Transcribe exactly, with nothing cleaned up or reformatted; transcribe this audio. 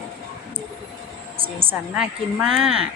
สีสันน่ากินมาก